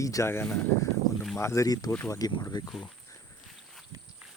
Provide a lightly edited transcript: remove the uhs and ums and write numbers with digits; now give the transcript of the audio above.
ಈ ಜಾಗನ ಒಂದು ಮಾದರಿ ತೋಟವಾಗಿ ಮಾಡಬೇಕು.